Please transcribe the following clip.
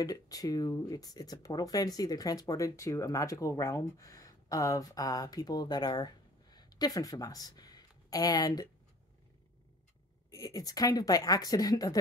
To, it's a portal fantasy. They're transported to a magical realm of people that are different from us. And it's kind of by accident that